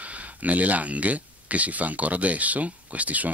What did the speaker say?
nelle Langhe, che si fa ancora adesso, questi sono.